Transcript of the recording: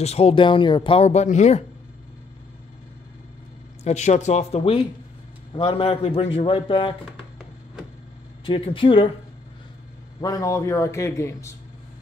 Just hold down your power button here. That shuts off the Wii and automatically brings you right back to your computer running all of your arcade games.